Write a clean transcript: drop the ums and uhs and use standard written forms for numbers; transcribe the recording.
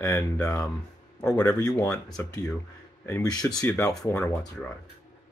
And or whatever you want, it's up to you. And we should see about 400 watts of drive.